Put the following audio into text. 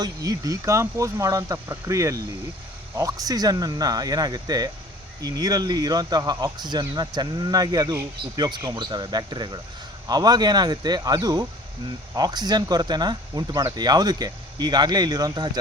ಈ ಡಿಕಾಂಪೋಸ್ ಮಾಡುವಂಥ ಪ್ರಕ್ರಿಯೆಯಲ್ಲಿ ಆಕ್ಸಿಜನ್ನನ್ನು ಏನಾಗುತ್ತೆ, ಈ ನೀರಲ್ಲಿ ಇರುವಂತಹ ಆಕ್ಸಿಜನ್ನ ಚೆನ್ನಾಗಿ ಅದು ಉಪಯೋಗಿಸ್ಕೊಂಡ್ಬಿಡ್ತವೆ ಬ್ಯಾಕ್ಟೀರಿಯಾಗಳು. ಆವಾಗ ಏನಾಗುತ್ತೆ, ಅದು ಆಕ್ಸಿಜನ್ ಕೊರತೆನ ಉಂಟು ಮಾಡುತ್ತೆ. ಯಾವುದಕ್ಕೆ? ಈಗಾಗಲೇ ಇಲ್ಲಿರುವಂತಹ.